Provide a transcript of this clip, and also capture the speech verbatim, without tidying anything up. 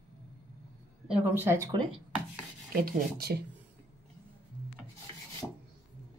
এরকম সাইজ করে কেটে নিচ্ছি।